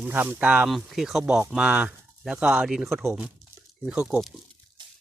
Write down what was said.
ผมทำตามที่เขาบอกมา แล้วก็เอาดินเขาถม ดินเขากบ